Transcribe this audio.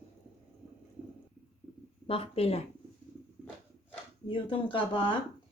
Bax belə. Yığdım qaba.